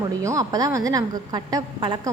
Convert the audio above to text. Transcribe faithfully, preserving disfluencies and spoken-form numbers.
முடியும். அப்போ தான் வந்து நமக்கு கட்ட பழக்கம்.